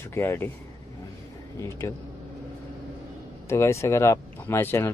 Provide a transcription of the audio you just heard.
चुकी ID YouTube. तो guys अगर आप हमारे चैनल।